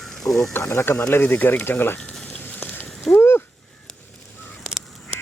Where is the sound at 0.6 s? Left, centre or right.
Left.